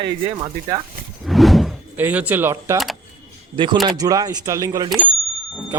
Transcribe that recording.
এই যে মাদিটা, এই হচ্ছে লটটা। দেখুন এক জোড়া স্টার্লিং কোয়ালিটি।